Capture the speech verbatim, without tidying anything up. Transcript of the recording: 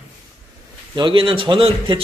여기는 저는 대충.